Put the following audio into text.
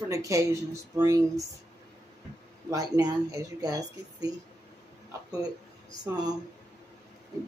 Occasions brings, like now, as you guys can see, I put some.